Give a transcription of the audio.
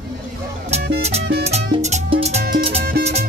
(no speech)